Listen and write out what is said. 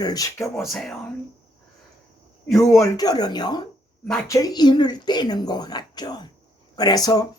시켜보세요. 유월절은요, 마치 인을 떼는 것 같죠. 그래서.